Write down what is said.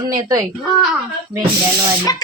नेतोय भेंड्यांवाली.